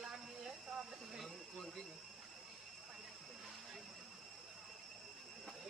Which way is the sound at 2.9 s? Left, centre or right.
Centre.